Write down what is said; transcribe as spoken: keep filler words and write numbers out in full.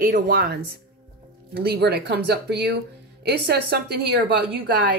Eight of Wands, Libra, that comes up for you. It says something here about you guys.